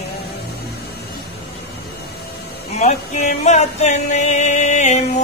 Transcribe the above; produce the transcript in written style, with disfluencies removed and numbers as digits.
मक्के मदीने।